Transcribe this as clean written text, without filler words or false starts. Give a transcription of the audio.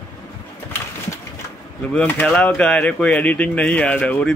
એટલે બધા ખ્યાલ આવે કે અરે કોઈ એડિટિંગ નહીં, આ.